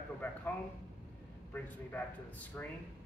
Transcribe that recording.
Go back home, brings me back to the screen.